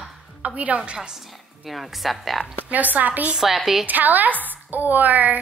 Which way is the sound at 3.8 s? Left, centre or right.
Right.